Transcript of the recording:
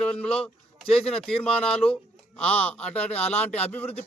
చేసిన తీర్మానాలు అలాంటి అభివృద్ధి.